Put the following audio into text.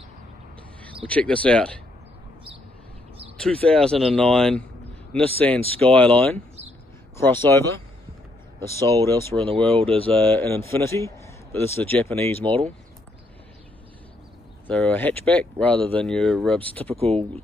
Well, check this out. 2009 Nissan Skyline crossover. They're sold elsewhere in the world as an Infiniti, but this is a Japanese model. They're a hatchback rather than your typical